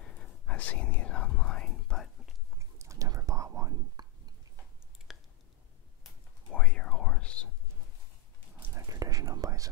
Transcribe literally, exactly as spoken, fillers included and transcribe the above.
I've seen these online, but I've never bought one. Warrior horse on the traditional bicycle.